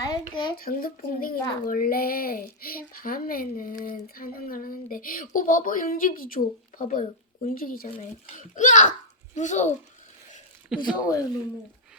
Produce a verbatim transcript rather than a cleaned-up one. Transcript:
알게. 장수풍뎅이는 원래 밤에는 사냥을 하는데, 어, 봐봐요, 움직이죠. 봐봐요, 움직이잖아요. 으악! 무서워. 무서워요, 너무.